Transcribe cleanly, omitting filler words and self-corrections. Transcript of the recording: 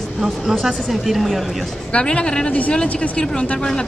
Nos hace sentir muy orgullosos. Gabriela Guerrero dice: hola chicas, quiero preguntar cuál es la